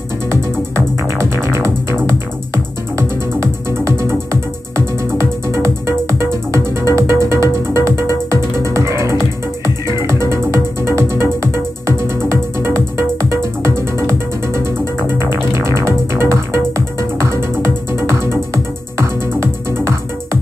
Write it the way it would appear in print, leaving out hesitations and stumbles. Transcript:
(no speech)